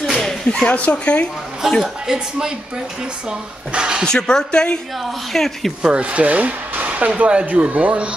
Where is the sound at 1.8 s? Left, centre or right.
Centre.